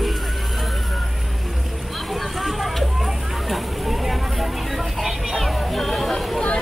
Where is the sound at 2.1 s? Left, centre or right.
Centre.